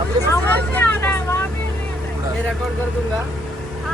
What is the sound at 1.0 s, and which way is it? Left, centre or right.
Vehicle, centre.